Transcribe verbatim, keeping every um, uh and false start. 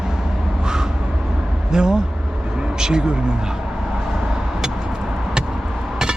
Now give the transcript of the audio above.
Ne o? Bir şey görünüyor.